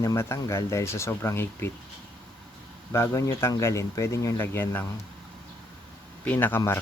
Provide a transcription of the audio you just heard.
Na matanggal dahil sa sobrang higpit, bago nyo tanggalin, pwede nyo lagyan ng pinakamarka.